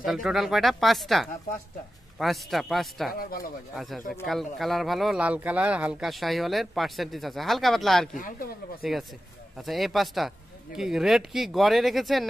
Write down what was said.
তাহলে টোটাল কয়টা? পাঁচটা। হ্যাঁ, পাঁচটা। পাঁচটা, পাঁচটা। কালার ভালো ভাই। আচ্ছা আচ্ছা, কালার ভালো, লাল কালার, হালকা শাহিওয়ালের পার্সেন্টেজ আছে, হালকা পাতলা আর কি। হালকা পাতলা। ঠিক আছে। আচ্ছা, এই পাঁচটা কি রেট কি গড়ে রেখেছেন?